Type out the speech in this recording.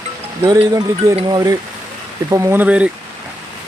ജോലി ചെയ്തുകൊണ്ടിരിക്കുകയായിരുന്നു അവർ. ഇപ്പോൾ 3 പേര്.